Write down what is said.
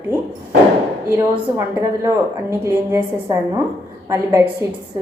ఈరోజు వంటగదిలో అన్నీ క్లీన్ చేసేసాను. మళ్ళీ బెడ్షీట్స్.